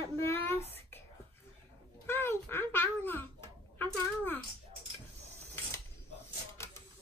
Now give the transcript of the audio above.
Mask. Hi, I'm Ella. I'm Ella.